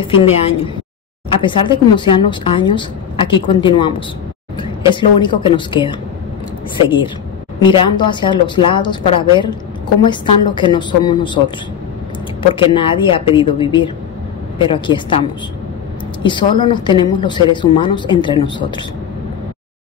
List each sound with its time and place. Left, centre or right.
0.1 s a woman's voice: centre
7.6 s a woman's voice: centre
12.5 s a woman's voice: centre